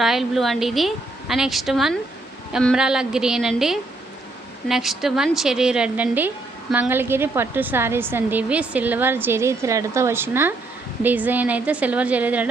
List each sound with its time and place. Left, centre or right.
0.0 s a woman's voice: centre